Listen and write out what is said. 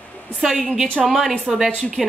So you can get your money so that you can